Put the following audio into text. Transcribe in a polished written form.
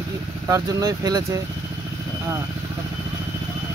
তার জন্যই ফেলেছে। হ্যাঁ।